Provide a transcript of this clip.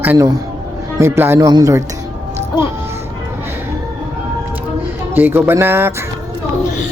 Ano, may plano ang Lord. Jacob anak.